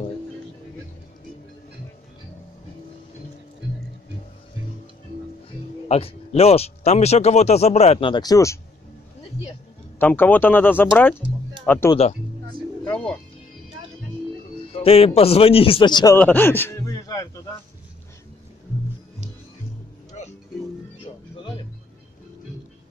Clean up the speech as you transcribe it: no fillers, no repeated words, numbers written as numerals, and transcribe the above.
А, Леш, там еще кого-то забрать надо, Ксюш. Там кого-то надо забрать оттуда. Кого? Ты позвони сначала. Выезжаем туда. Что, сказали?